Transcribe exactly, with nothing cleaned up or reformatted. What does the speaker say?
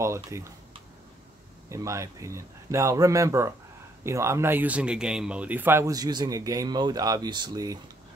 Quality, in my opinion. Now remember, you know, I'm not using a game mode. If I was using a game mode, obviously.